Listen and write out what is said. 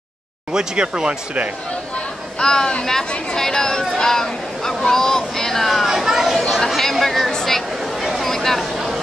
What'd you get for lunch today? Mashed potatoes, a roll, and a hamburger steak, something like that.